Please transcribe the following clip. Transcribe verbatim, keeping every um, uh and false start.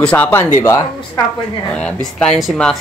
Usapan, di ba? Usapan niya. Oh, ayan. Bisitahin si Max.